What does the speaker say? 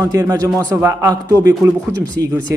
Terma jamoasi va Aktobe klubi hujumchisi Igor.